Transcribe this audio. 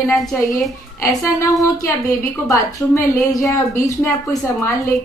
लेना चाहिए। ऐसा ना हो कि आप बेबी को बाथरूम में ले जाए और बीच में आप कोई सामान ले।